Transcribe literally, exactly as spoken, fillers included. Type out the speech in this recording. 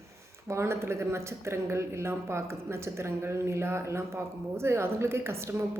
வானத்தில் இருக்கிற நட்சத்திரங்கள் எல்லாம் பார்க்குது. நட்சத்திரங்கள், நிலா எல்லாம் பார்க்கும்போது அதுங்களுக்கே கஷ்டமாக.